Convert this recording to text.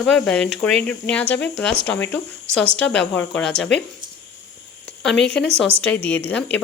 Blend করে নেওয়া যাবে, প্লাস টমেটো সসটা ব্যবহার করা যাবে। আমি এখানে সসটাই দিয়ে দিলাম। এবার।